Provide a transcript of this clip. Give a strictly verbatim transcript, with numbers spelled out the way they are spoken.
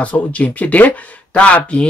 ဆုံးအကြိမ်ဖြစ်တယ်။ဒါအပြင်